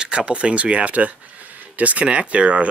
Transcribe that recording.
A couple things we have to disconnect. There are